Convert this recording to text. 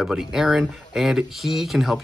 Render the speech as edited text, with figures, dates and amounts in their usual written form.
Buddy Aaron, and he can help